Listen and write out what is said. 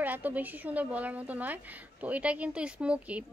এত বেশি সুন্দর বলার মতো নয়। তো এটা কিন্তু স্মোকি।